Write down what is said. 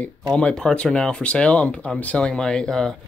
All my parts are now for sale. I'm selling my